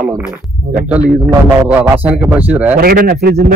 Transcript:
ನೋಡ್ಬೋದು. ಆಕ್ಚುಲಿ ಇದನ್ನ ನಾವು ರಾಸಾಯನಿಕ ಬಳಸಿದ್ರೆ ಹೊರಗಡೆ ಫ್ರಿಜ್.